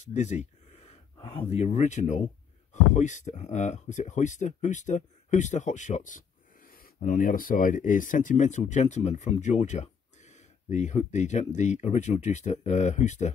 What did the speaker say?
Lizzie. Oh, the original Hoister, was it Hoister? Hooster Hot Shots. And on the other side is Sentimental Gentleman from Georgia, the original Hooster.